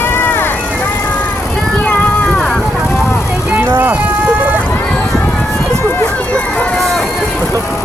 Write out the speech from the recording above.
은진아.